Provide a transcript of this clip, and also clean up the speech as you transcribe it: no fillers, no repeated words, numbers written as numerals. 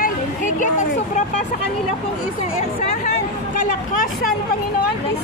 Higit at sobra pa sa kanila pong inaasahan, kalakasan, Panginoon.